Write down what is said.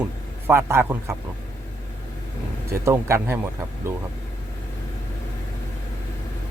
ฟาดตาคนขับ เสียโต้งกันให้หมดครับดูครับ